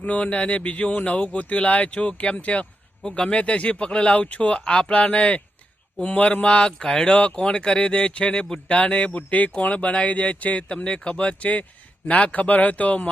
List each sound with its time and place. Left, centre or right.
0.0 s speech: left